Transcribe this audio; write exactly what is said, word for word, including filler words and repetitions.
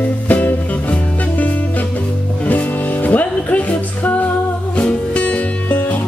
When crickets call.